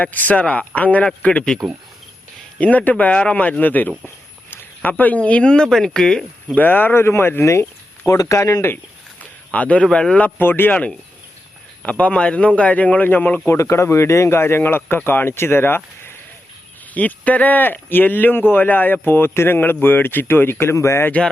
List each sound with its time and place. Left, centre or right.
0.0 s speech: left
2.6 s speech: left
6.6 s speech: left
7.6 s a sound: left
8.2 s speech: left
9.5 s speech: centre
13.5 s speech: left
16.9 s speech: left